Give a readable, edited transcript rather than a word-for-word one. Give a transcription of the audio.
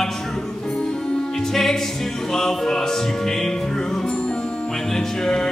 True. It takes two of us, you came through when the journey.